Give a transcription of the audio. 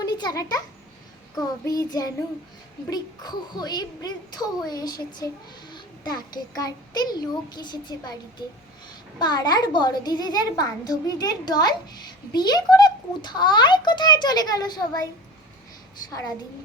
চারাটা কবে যেন বৃক্ষ হয়ে বৃদ্ধ হয়ে এসেছে। তাকে কাটতে লোক এসেছে বাড়িতে। পাড়ার বড় দিদিদের বান্ধবীদের দল বিয়ে করে কোথায় কোথায় চলে গেল সবাই। সারাদিন।